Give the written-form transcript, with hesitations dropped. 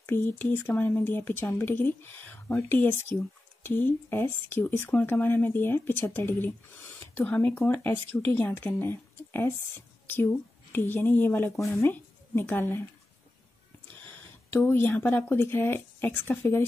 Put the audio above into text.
SPT इसका मान हमें दिया है 95 डिग्री और TSQ इस कोण का मान हमें दिया है 75 डिग्री। तो हमें कोण SQT ज्ञात करना है। SQT यानी ये वाला कोण हमें निकालना है। तो यहाँ पर आपको दिख रहा है x का फिगर।